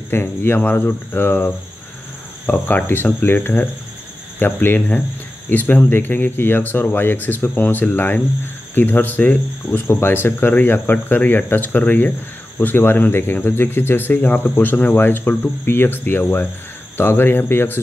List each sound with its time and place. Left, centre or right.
0.1 s speech: left